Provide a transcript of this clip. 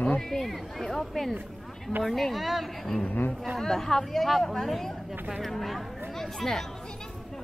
Open. They open morning. Yeah, but half only. The environment. It's not.